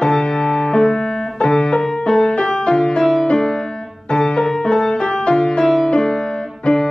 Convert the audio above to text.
(no speech)